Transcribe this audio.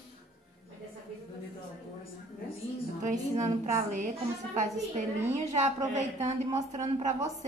Eu tô ensinando pra ler como se faz os pelinhos, já aproveitando e mostrando pra vocês.